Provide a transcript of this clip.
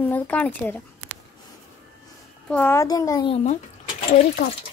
കാണിച്ചു തരാം. അപ്പോൾ ആദ്യം തന്നെ നമ്മൾ ഒരു കപ്പ്.